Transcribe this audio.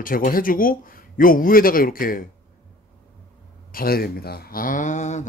제거해주고 요 위에다가 이렇게 달아야 됩니다. 아.